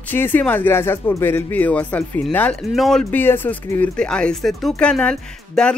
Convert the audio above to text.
Muchísimas gracias por ver el video hasta el final. No olvides suscribirte a este tu canal, darle